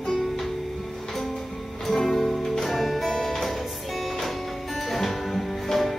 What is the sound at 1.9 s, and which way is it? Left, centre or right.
Music, centre.